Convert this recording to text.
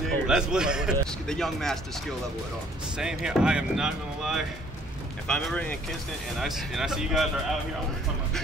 Let's look. The young master skill level at all. Same here. I am not gonna lie. If I'm ever in Kinston and I see you guys are out here, I'm gonna come.